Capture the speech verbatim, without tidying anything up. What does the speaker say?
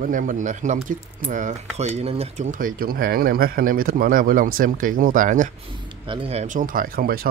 Anh em mình năm chiếc à, thùy anh em nha, chuẩn thùy chuẩn hãng anh em ha. Anh em yêu thích mẫu nào vui lòng xem kỹ cái mô tả nha. Hãy liên hệ em số điện thoại không bảy sáu.